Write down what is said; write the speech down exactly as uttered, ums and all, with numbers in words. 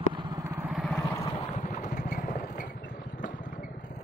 (no speech)